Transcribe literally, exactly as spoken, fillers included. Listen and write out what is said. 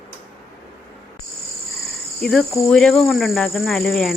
ഇത് കൂരവ് കൊണ്ടുണ്ടാക്കുന്ന അലുവയാണ്.